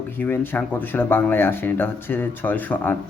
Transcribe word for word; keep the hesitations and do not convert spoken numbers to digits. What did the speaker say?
Hiuen Tsang কত সালে বাংলায় আসেন? এটা হচ্ছে ছয়শো আট।